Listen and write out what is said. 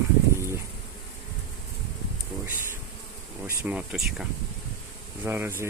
Її. Ось маточка. Зараз я